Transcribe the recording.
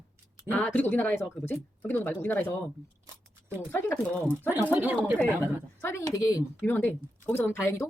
아, 그리고 우리나라에서 그 뭐지? 던킨도넛 말고 우리나라에서 또 설빙 같은 거. 설빙. 그래. 맞아, 맞아. 설빙이 되게 유명한데 거기서는 다행히도.